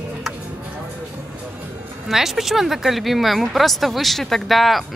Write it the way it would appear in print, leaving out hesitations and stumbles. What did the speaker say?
Знаешь, почему она такая любимая? Мы просто вышли тогда.